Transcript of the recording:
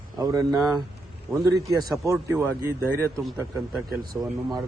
ಅವರನ್ನು ಒಂದು ರೀತಿಯ ಸಪೋರ್ಟಿವ್ ಆಗಿ ಧೈರ್ಯ ತುಂಬತಕ್ಕಂಥ ಕೆಲಸವನ್ನು.